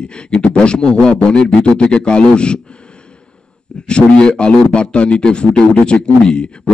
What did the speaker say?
কিন্তু ভস্ম হওয়া বনের ভিতর থেকে কালো সরিয়ে আলোর বার্তা নিতে ফুটে উঠেছে কুঁড়ি।